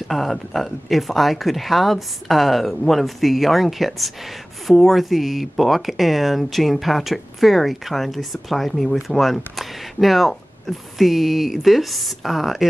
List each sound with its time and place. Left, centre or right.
0.1 s speech: centre